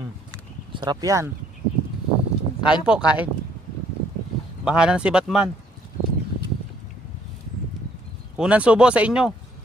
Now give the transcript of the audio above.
Sarap yan. Kain po, kain. Bahala na si Batman. Unang subo sa inyo.